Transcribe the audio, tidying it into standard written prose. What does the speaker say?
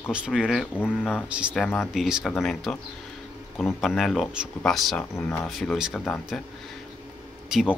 Costruire un sistema di riscaldamento con un pannello su cui passa un filo riscaldante, tipo